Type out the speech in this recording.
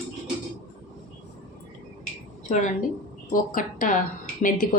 చూడండి, ఒక కట్ట మెంతికూర.